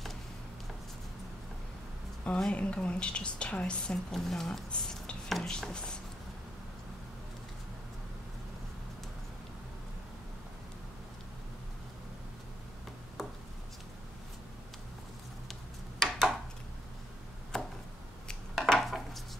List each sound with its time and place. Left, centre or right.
2.2 s a woman's voice: centre
4.1 s speech: centre
13.2 s a sound: centre
16.0 s a sound: centre
17.5 s chop: centre
18.3 s dishes: centre